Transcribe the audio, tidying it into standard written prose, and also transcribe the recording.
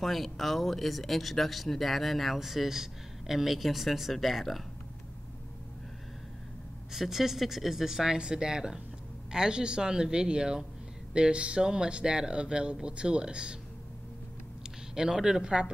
0 is an introduction to data analysis and making sense of data. Statistics is the science of data. As you saw in the video, there's so much data available to us. In order to properly